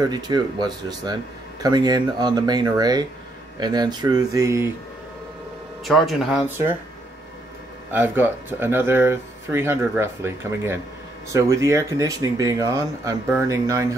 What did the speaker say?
32 it was just then, coming in on the main array, and then through the charge enhancer I've got another 300 roughly coming in. So with the air conditioning being on, I'm burning 900.